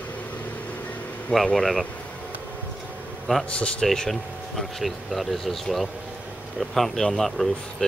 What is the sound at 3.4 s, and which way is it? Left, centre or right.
Speech, left.